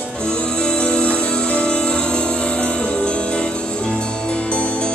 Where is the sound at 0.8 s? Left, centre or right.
Centre.